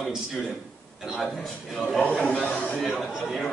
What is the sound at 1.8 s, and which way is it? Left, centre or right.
A man's voice, left.